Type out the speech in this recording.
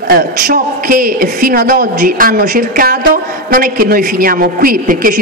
Ciò che fino ad oggi hanno cercato, non è che noi finiamo qui, perché ci